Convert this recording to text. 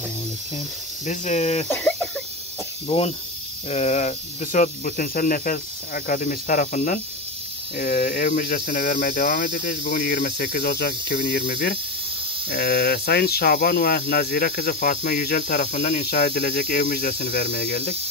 Biz bugün DÜSOD Bütünsel Nefes Akademisi tarafından ev müjdesini vermeye devam edeceğiz. Bugün 28 Ocak 2021. Sayın Şaban ve Nazire kızı Fatma Yücel tarafından inşa edilecek ev müjdesini vermeye geldik.